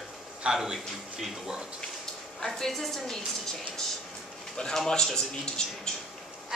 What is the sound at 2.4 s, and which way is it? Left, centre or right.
A woman's voice, centre.